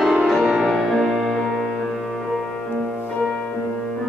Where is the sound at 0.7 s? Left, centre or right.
Centre.